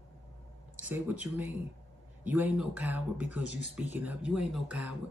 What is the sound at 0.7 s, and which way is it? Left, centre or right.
Speech, centre.